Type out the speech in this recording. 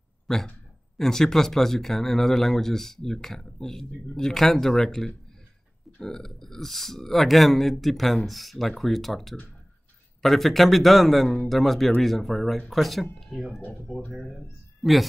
Yeah. In C++ you can. In other languages you can't. You can't directly. Again, it depends like who you talk to. But if it can be done, then there must be a reason for it, right? Question? Can you have multiple inheritance? Yes.